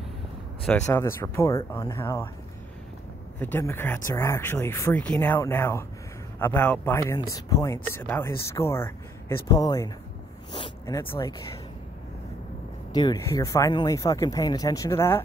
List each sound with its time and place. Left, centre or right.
0.7 s speech: centre
3.3 s speech: centre
12.9 s speech: centre